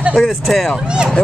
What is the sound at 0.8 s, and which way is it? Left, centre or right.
Speech, centre.